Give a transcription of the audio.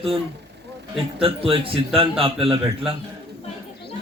एक तत्व, एक सिद्धांत आपल्याला भेटला.